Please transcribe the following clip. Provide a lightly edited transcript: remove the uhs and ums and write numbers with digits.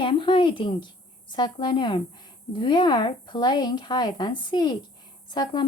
Am hiding. Saklanıyorum. We are playing hide and seek.